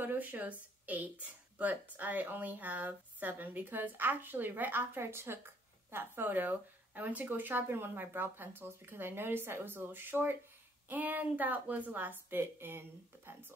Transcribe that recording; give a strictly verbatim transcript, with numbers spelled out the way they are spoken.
Photo shows eight, but I only have seven because actually right after I took that photo, I went to go sharpen one of my brow pencils because I noticed that it was a little short and that was the last bit in the pencil.